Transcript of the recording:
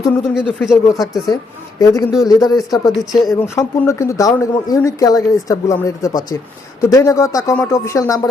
নতুন নতুন কিন্তু ফিচারগুলো থাকতেছে। এটাতে কিন্তু লেদারের স্টাফটা দিচ্ছে এবং সম্পূর্ণ কিন্তু দারুণ এবং ইউনিক কালারের স্টাফগুলো আমরা এটাতে পাচ্ছি। তো দেরি না করে তাকওয়া mart official number.